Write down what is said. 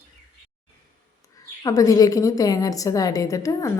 അപ്പോൾ ഇതിലേക്ക് ഇനി തേങ്ങ അരച്ചത് ആഡ് ചെയ്തിട്ട്.